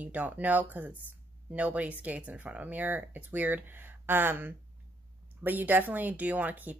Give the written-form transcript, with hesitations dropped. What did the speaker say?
You don't know, because it's nobody skates in front of a mirror. It's weird. But you definitely do want to keep